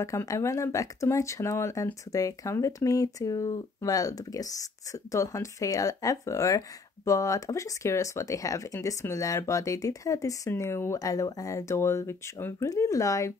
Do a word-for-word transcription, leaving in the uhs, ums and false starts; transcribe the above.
Welcome everyone back to my channel, and today come with me to, well, the biggest doll hunt fail ever. But I was just curious what they have in this Müller, but they did have this new L O L doll, which I really like.